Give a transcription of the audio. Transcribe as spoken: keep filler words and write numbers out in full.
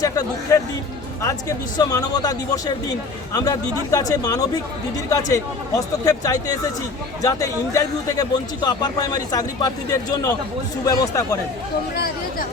একটা দুঃখের দিন। আজকে বিশ্ব মানবতা দিবসের দিন আমরা দিদির কাছে, মানবিক দিদির কাছে হস্তক্ষেপ চাইতে এসেছি, যাতে ইন্টারভিউ থেকে বঞ্চিত আপার প্রাইমারি চাকরি প্রার্থীদের জন্য সুব্যবস্থা করেন। তোমরা।